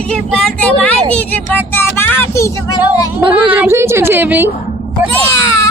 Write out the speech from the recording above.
Teacher birthday, my teacher birthday, my teacher birthday. But who's your teacher, Tiffany? Yeah.